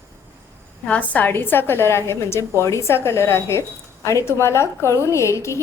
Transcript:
ह्या साडीचा कलर आहे, म्हणजे बॉडीचा कलर आहे आणि तुम्हाला कळून येईल की ही.